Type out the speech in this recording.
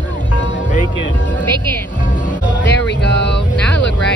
Bacon. Bacon. There we go. Now I look right.